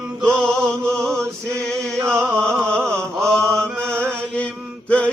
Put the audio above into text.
Dolu siyah, amelim.